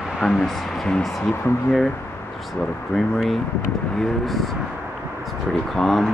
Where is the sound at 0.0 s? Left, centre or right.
Centre.